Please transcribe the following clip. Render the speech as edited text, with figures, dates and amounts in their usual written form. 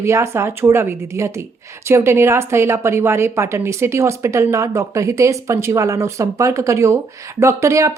આશા છોડાવી દીધી હતી. છેવટે નિરાશ થયેલા પરિવારે પાટણની સિટી હોસ્પિટલના ડોક્ટર હિતેશ પંચીવાલાનો સંપર્ક કર્યો. ડોક્ટરે આ